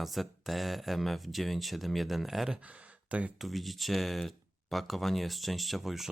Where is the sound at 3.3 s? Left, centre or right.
Centre.